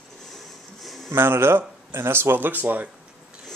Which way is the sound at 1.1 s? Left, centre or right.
Right.